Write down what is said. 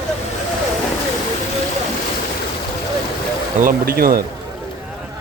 വെള്ളം പിടിക്കുന്നതാണ്.